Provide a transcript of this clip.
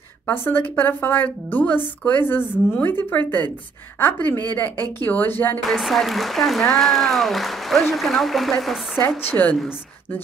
Passando aqui para falar duas coisas muito importantes. A primeira é que hoje é aniversário do canal. Hoje o canal completa 7 anos. No